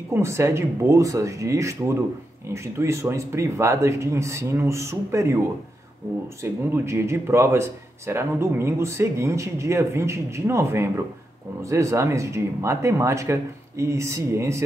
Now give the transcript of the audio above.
E concede bolsas de estudo em instituições privadas de ensino superior. O segundo dia de provas será no domingo seguinte, dia 20 de novembro, com os exames de matemática e ciências.